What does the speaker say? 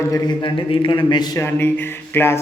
జరిగిందండి. దీంట్లోనే మెష్ అన్ని గ్లాస్.